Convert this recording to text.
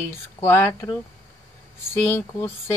4, 5, 6.